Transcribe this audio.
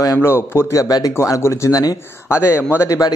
సమయంలో పూర్తిగా బ్యాటింగ్కు అనుకూలించిందని, అదే మొదటి బ్యాటింగ్.